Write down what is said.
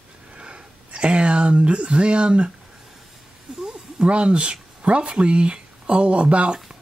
and then runs roughly, about